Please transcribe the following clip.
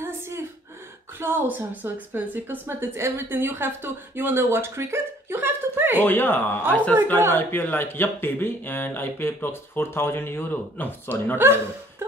Expensive. Clothes are so expensive, cosmetics, everything. You have to, you want to watch cricket? You have to pay. Oh yeah, I subscribe IPL like Yupp TV and I pay approx 4,000 euro. No, sorry, not euro.